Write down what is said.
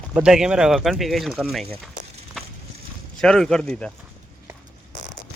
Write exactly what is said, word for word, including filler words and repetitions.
બધા camera configuration કરી નાખ્યા, શરૂ કરી દીધા.